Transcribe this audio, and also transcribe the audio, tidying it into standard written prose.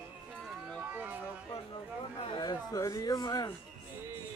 नको नको नको ना. ऐश्वर्य.